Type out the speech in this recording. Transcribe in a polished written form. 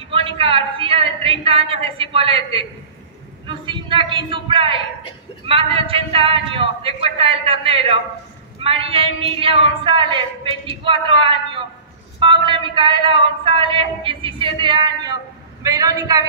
Y Mónica García, de 30 años, de Cipolletti. Lucinda Quintupray, más de 80 años, de Cuesta del Ternero. María Emilia González, 24 años. Paula Micaela González, 17 años. Verónica.